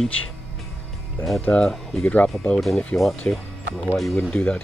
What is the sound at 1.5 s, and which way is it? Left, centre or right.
Speech, left.